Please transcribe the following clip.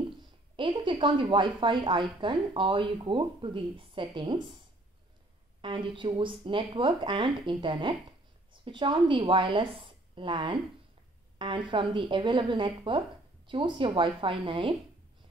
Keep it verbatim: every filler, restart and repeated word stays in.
Either click on the Wi-Fi icon or you go to the settings and you choose network and internet. Switch on the wireless LAN and from the available network choose your Wi-Fi name.